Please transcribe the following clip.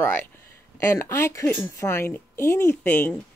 And I couldn't find anything.